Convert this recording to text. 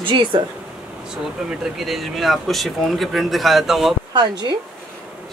जी sir. 100 रुपये metre की range में आपको शिफॉन के प्रिंट दिखा देता हूँ अब। हाँ जी।